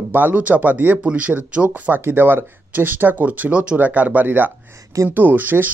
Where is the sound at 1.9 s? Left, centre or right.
Right.